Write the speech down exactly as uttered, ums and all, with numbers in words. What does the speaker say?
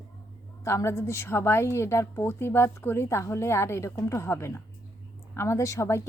তো আমরা যদি সবাই এটার প্রতিবাদ করি তাহলে আর এরকমটা হবে না। আমাদের সবাইকে।